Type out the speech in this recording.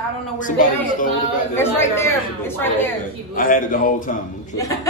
I don't know where it is. Somebody stole the goddamn It's right there. It's right there. I had it the whole time. I'm tripping.